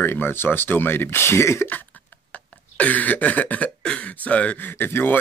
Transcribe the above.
Mode, so I still made him cute. So if you're